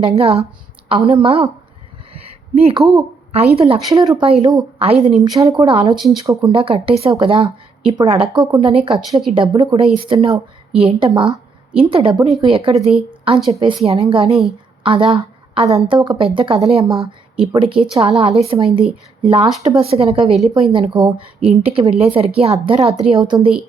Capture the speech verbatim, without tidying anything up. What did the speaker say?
ఉండగా, అవునమ్మా, నీకు ఐదు లక్షల రూపాయలు ఐదు నిమిషాలు కూడా ఆలోచించుకోకుండా కట్టేశావు కదా, ఇప్పుడు అడక్కోకుండానే ఖర్చులకి డబ్బులు కూడా ఇస్తున్నావు, ఏంటమ్మా ఇంత డబ్బు నీకు ఎక్కడిది అని చెప్పేసి అనగానే, అదా అదంతా ఒక పెద్ద కథలే అమ్మా, ఇప్పటికే చాలా ఆలస్యమైంది, లాస్ట్ బస్సు కనుక వెళ్ళిపోయిందనుకో ఇంటికి వెళ్ళేసరికి అర్ధరాత్రి అవుతుంది.